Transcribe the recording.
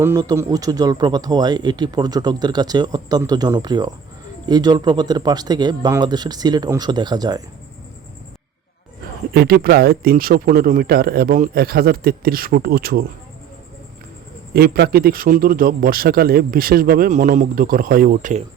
অন্যতম উঁচু জলপ্রপাত হওয়ায় এটি পর্যটকদের কাছে অত্যন্ত জনপ্রিয়। এই জলপ্রপাতের পাশ থেকে বাংলাদেশের সিলেট অংশ দেখা যায়। এটি প্রায় 315 মিটার এবং 1033 ফুট উঁচু। এই প্রাকৃতিক সৌন্দর্য বর্ষাকালে বিশেষভাবে মনোমুগ্ধকর হয়ে ওঠে।